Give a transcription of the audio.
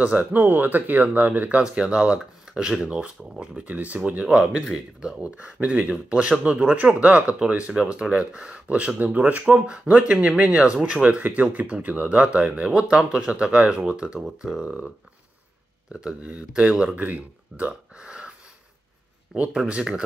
Сказать, ну, такие американский аналог Жириновского, может быть, или сегодня, Медведев, да, вот Медведев, площадной дурачок, да, который себя выставляет площадным дурачком, но, тем не менее, озвучивает хотелки Путина, да, тайные. Вот там точно такая же вот это вот, это Тейлор Грин, да. Вот приблизительно.